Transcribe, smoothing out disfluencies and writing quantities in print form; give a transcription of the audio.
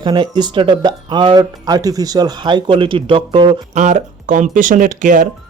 এখানে state of the art artificial high quality doctor R compassionate care.